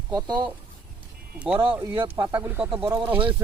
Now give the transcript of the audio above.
কত বড় পাতাগুলি কত বড় বড় হয়েছে।